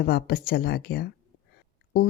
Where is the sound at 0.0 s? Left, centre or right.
Left.